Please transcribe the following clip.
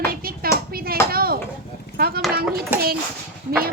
ใน TikTok พี่ไทโต้เขากำลังฮิตเพลงเมีย